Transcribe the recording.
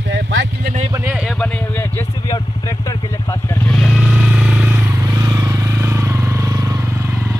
Bike के लिए नहीं बने, ये बने हुए हैं जेसीबी और ट्रैक्टर के लिए खास करके।